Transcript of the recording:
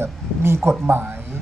ยบมีกฎหมาย